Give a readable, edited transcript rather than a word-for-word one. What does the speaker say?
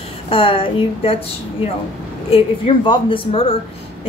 That's, you know, if you're involved in this murder,